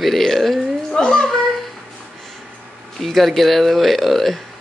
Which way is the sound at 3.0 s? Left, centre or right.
Centre.